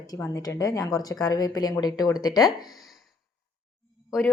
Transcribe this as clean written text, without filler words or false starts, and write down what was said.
വന്നിട്ടുണ്ട്. ഞാൻ കുറച്ച് കറിവേപ്പിലയും കൂടി ഇട്ട് കൊടുത്തിട്ട് ഒരു